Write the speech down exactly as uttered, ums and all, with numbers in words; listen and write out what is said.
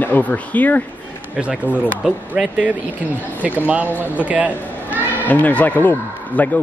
Over here, there's like a little boat right there that you can take a model and look at. And there's like a little Lego.